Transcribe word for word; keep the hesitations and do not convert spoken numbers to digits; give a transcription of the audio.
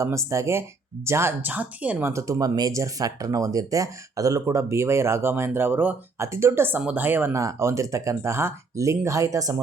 ಗಮನಿಸಿದಾಗೆ ಜಾ ಜಾತಿ ಅನ್ನುವಂಥ ತುಂಬ ಮೇಜರ್ ಫ್ಯಾಕ್ಟರ್ನ ಹೊಂದಿರುತ್ತೆ. ಅದರಲ್ಲೂ ಕೂಡ ಬಿ ವೈ ರಾಘವೇಂದ್ರ ಅವರು ಅತಿ ದೊಡ್ಡ ಸಮುದಾಯವನ್ನು ಹೊಂದಿರತಕ್ಕಂತಹ ಲಿಂಗಾಯತ ಸಮುದಾಯ.